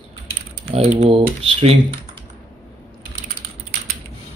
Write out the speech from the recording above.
I will stream.